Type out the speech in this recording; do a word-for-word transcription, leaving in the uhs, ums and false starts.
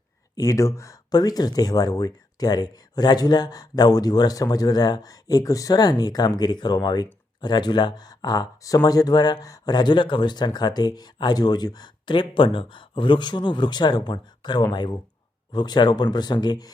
ઈદ પવિત્ર તહેવાર હોય ત્યારે રાજુલા દાઉદી વોરા સમાજ દ્વારા એક સરાહનીય કામગીરી કરવામાં આવી. રાજુલા આ સમાજ દ્વારા રાજુલા કબ્રસ્તાન ખાતે આજરોજ ત્રેપન વૃક્ષોનું વૃક્ષારોપણ કરવામાં આવ્યું. વૃક્ષારોપણ પ્રસંગે.